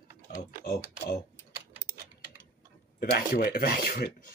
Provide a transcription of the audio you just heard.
Oh, oh, oh. Evacuate, evacuate.